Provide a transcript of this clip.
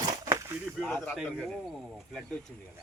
TDP last time flood వచ్చింది కదా.